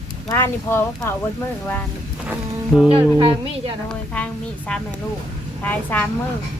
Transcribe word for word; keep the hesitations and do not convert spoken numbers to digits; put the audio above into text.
ว่านนี่พอว่าเผาเบิดมื้อวาน อืม เจ้าทางมีเจ้านะ โดยทางมีสามแม่ลูกขายสามมื้อ